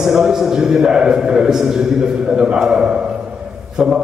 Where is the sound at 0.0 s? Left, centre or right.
Centre.